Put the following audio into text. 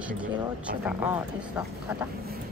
10km 추가. 어, 됐어. 가자.